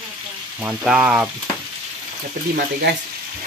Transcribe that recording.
Mantap. Ya pedih mati guys.